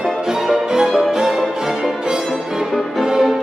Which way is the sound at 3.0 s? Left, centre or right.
Centre.